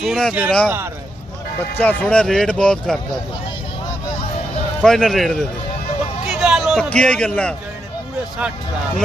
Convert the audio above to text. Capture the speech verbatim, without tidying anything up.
सोहना तेरा बच्चा सोहना, रेट बहुत करता तू, फाइनल रेट दे दे। पक्की गल? पक्की ही गल्लां। पूरे सट्ठ।